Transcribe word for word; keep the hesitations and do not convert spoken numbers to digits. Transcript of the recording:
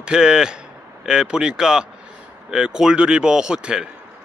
앞에 보니까 골드리버 호텔.